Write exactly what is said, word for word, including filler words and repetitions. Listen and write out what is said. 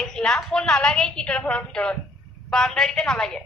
না, ফোন নালাগে কীৰ্তন ঘৰৰ ভিতৰত, বাউণ্ডাৰীতে নালাগে।